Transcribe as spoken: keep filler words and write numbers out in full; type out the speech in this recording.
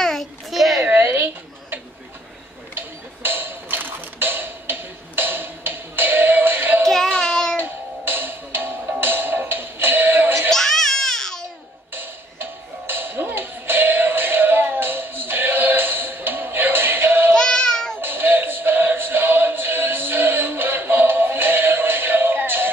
Okay, ready? Go. Go. Go.